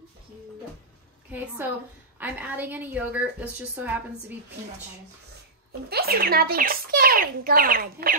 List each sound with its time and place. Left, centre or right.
2.1 s a woman's voice: centre
5.9 s speech: right